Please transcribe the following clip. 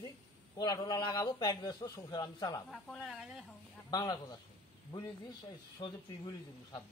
কলা টোলা লাগাবো, প্যাট বেচবো, সংসার আমি চালাবো। বাংলা কথা শোন, বলি দিস, সজীব তুই বলি দিবি।